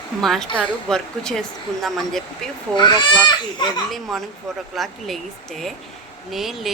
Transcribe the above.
మాస్టారు వర్క్ చేసుకుందామని చెప్పి 4 o'clockకి, ఎర్లీ మార్నింగ్ 4 o'clockకి లెగిస్తే నేను.